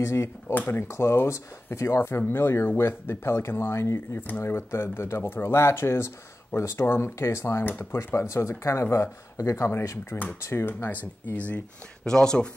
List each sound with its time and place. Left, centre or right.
0.0 s speech: left
0.6 s speech: left
0.8 s speech: left
12.1 s speech: centre